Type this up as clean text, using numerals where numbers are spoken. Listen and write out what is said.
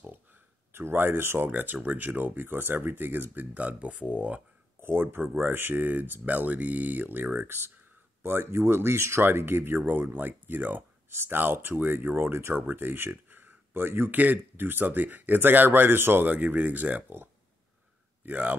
To write a song that's original because everything has been done before. Chord progressions, melody, lyrics. But you at least try to give your own, like, style to it, your own interpretation. But you can't do something. It's like I write a song. I'll give you an example. Yeah,